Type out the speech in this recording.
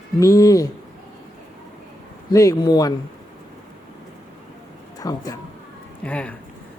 มี เลขมวล เท่ากัน